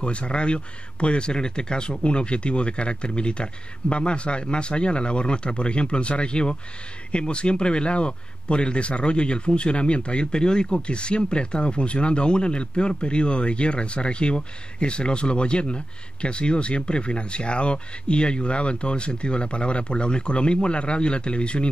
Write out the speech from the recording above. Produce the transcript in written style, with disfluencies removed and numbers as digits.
Esa radio puede ser en este caso un objetivo de carácter militar. Va más allá la labor nuestra. Por ejemplo, en Sarajevo hemos siempre velado por el desarrollo y el funcionamiento. Ahí el periódico que siempre ha estado funcionando, aún en el peor periodo de guerra en Sarajevo, es el Oslobodjenja, que ha sido siempre financiado y ayudado en todo el sentido de la palabra por la UNESCO. Lo mismo la radio y la televisión.